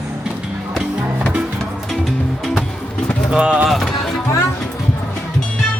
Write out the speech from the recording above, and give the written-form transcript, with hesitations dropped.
아.